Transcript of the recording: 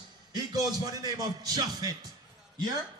He goes by the name of Japheth. Yeah?